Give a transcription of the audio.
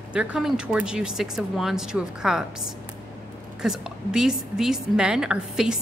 They're coming towards you, Six of Wands, Two of Cups. Because these men are facing